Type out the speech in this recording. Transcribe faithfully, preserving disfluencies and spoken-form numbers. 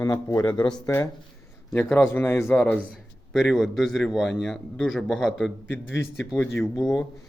Вона поряд росте. Якраз в неї зараз період дозрівання. Дуже багато, під двісті плодів було.